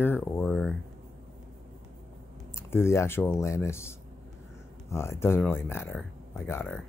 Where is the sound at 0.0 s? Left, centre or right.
Centre.